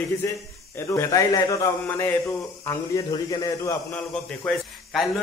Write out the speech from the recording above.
দেখিছে, এইটো বেটাৰী লাইটত মানে এইটো আঙুলিয়ে ধৰি কেনে এইটো আপোনালোকক দেখুৱাইছে। কাইলৈ।